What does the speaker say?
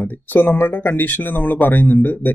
മതി. സോ നമ്മളുടെ കണ്ടീഷനിൽ നമ്മൾ പറയുന്നുണ്ട് the